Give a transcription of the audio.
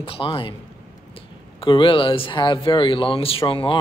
Climb. Gorillas have very long, strong arms.